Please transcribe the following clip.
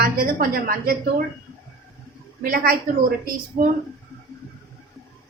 காஞ்சது கொஞ்சம் மஞ்சத்தூள், மிளகாய்த்தூள் 1 டீஸ்பூன்.